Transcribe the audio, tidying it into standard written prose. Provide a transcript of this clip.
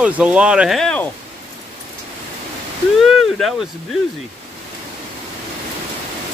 Was a lot of hail. Ooh, that was a doozy.